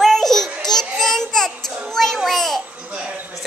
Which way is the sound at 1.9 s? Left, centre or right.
Centre.